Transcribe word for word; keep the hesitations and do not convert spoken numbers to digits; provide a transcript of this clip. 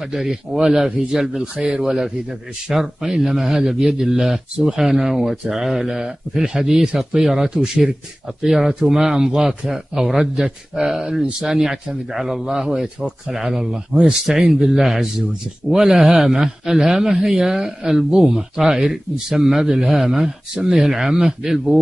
قدره ولا في جلب الخير ولا في دفع الشر، وإنما هذا بيد الله سبحانه وتعالى. وفي الحديث: الطيرة شرك، الطيرة ما أمضاك أو ردك. فالإنسان يعتمد على الله ويتوكل على الله ويستعين بالله عز وجل. ولا هامة، الهامة هي البومة، طائر يسمى بالهامة، يسميه العامة بالبومة.